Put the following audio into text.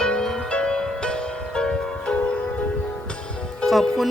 ขอบคุณ